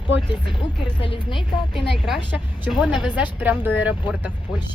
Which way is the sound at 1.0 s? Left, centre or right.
Left.